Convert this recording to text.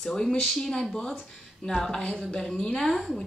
Sewing machine I bought. Now I have a Bernina,